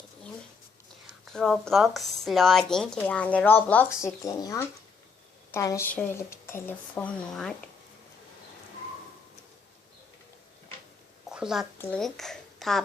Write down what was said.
Roblox loading, yani Roblox yükleniyor. Bir tane şöyle bir telefon var. Kulaklık, tablet.